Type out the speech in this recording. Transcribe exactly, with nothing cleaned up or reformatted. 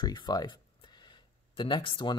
Three five. The next one.